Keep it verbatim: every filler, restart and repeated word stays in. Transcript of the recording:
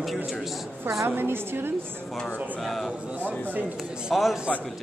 Computers. For how many students? For uh, all faculties.